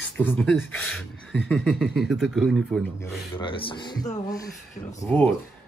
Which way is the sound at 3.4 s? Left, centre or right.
Centre.